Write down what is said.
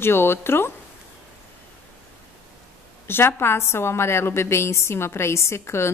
De outro. Já passa o amarelo bebê em cima pra ir secando.